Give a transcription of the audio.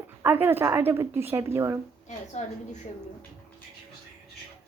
Arkadaşlar, arada bir düşebiliyorum. Evet, arada bir düşebiliyor.